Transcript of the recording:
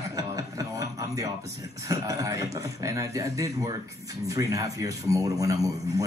Well, no, I'm the opposite. I did work 3.5 years for Modo when I moved.